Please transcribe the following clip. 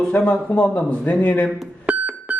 Hemen kumandamızı deneyelim.